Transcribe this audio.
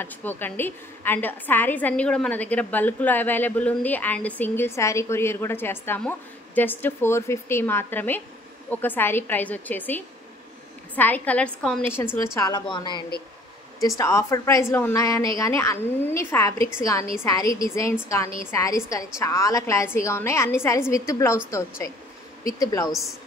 మర్చిపోకండి. అండ్ శారీస్ అన్నీ కూడా మన దగ్గర బల్క్లో అవైలబుల్ ఉంది. And single sari courier కూడా చేస్తాము. జస్ట్ 450 మాత్రమే ఒక శారీ ప్రైస్ వచ్చేసి. శారీ కలర్స్ కాంబినేషన్స్ కూడా చాలా బాగున్నాయండి. జస్ట్ ఆఫర్ ప్రైస్లో ఉన్నాయనే కానీ అన్ని ఫ్యాబ్రిక్స్ కానీ, శారీ డిజైన్స్ కానీ, శారీస్ కానీ చాలా క్లాసీగా ఉన్నాయి. అన్ని శారీస్ విత్ బ్లౌజ్తో వచ్చాయి, విత్ బ్లౌజ్.